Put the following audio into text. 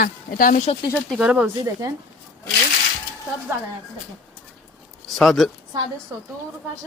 এটা আমি সত্যি সত্যি করে বলছি, দেখেন এই সব জায়গায় আছে, দেখেন ছাদের চতুর্পাশে।